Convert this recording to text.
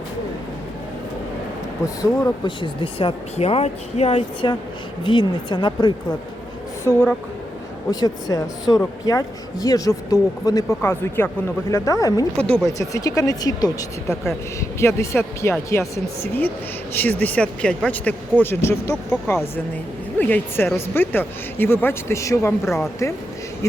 По 40, по 65 яйця. Вінниця, наприклад, 40. Ось оце 45. Є жовток, вони показують, як воно виглядає. Мені подобається, це тільки на цій точці таке. 55 ясен світ, 65. Бачите, кожен жовток показаний. Ну, яйце розбито, і ви бачите, що вам брати. І